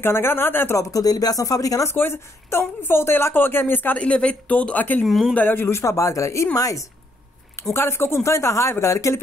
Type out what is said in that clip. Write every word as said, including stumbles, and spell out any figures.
A granada, né, tropa? Que eu dei liberação fabricando as coisas. Então, voltei lá, coloquei a minha escada e levei todo aquele mundaréu de luz pra base, galera. E mais, o cara ficou com tanta raiva, galera, que ele